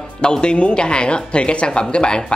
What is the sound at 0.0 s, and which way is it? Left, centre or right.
Speech, centre.